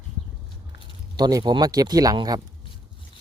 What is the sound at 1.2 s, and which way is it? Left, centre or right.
A man's voice, right.